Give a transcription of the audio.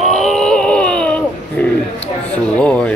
すごい。